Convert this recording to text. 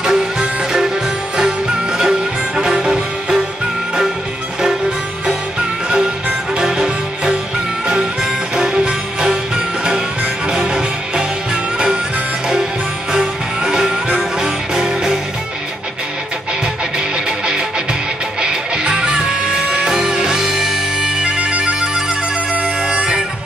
(no speech)